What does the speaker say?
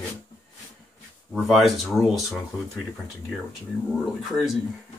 Revise its rules to include 3D printed gear, which would be really crazy.